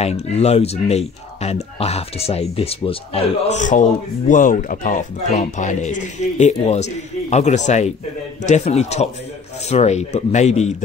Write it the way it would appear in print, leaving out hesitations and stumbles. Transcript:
Loads of meat, and I have to say this was a whole world apart from the Plant Pioneers. It was, I've got to say, definitely top three, but maybe the